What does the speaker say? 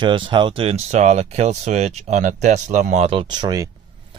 Shows how to install a kill switch on a Tesla Model 3.